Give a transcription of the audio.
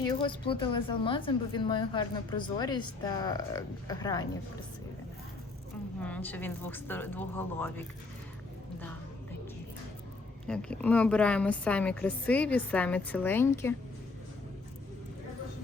Його сплутали з алмазом, бо він має гарну прозорість та грані красиві. Угу, що він двоголовік. Да, такий. Так, ми обираємо самі красиві, самі ціленькі.